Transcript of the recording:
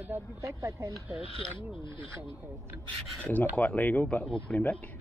They'll be back by 10:30. I knew it would be 10:30. It's not quite legal, but we'll put him back.